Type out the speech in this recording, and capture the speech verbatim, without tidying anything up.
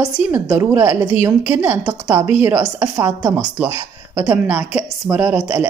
قسيم الضرورة الذي يمكن أن تقطع به رأس أفعى التمصلح وتمنع كأس مرارة.